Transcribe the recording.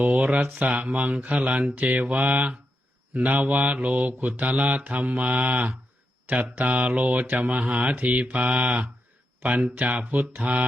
Soḷasamaṅgalañceva navalokuttaradhammā, cattāro ca mahādīpā pañca buddhā